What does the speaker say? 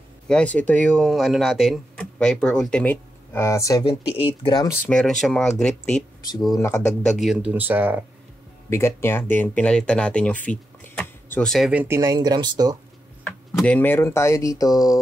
Guys, ito yung ano natin, Viper Ultimate. 78 grams. Meron siya mga grip tape. Siguro nakadagdag yun dun sa bigat niya. Then pinalitan natin yung feet. So 79 grams to. Then meron tayo dito.